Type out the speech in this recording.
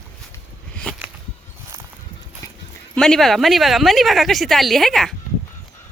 मनी बघा, मनी बघा, मनी बघा कशी चालली आहे का.